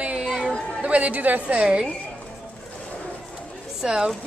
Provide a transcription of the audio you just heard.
The way they do their thing. So.